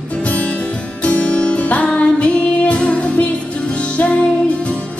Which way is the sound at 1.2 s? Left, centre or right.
Left.